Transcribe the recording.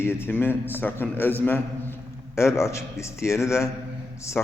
Yetimi sakın ezme, el açıp isteyeni de.